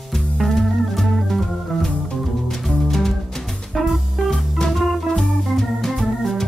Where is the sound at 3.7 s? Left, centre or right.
Centre.